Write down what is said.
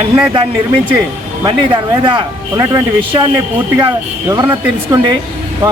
వెంటనే దాన్ని నిర్మించి మళ్ళీ దాని మీద ఉన్నటువంటి విషయాన్ని పూర్తిగా వివరణ తెలుసుకుని.